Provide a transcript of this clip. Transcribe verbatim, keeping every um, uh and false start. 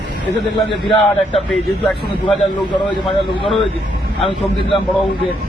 এসে দেখলাম যে বিরাট একটা পেজ, যেহেতু একসঙ্গে দু হাজার লোক জড়ো হয়েছে, পাঁচ হাজার লোক জড়ো হয়েছে। আমি চমকে দিলাম বড়বাবুকে।